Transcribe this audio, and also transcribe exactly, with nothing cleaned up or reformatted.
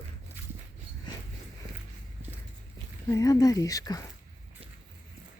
Твоя доріжка.